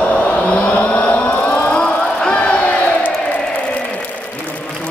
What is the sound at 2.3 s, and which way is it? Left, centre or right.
Crowd, left.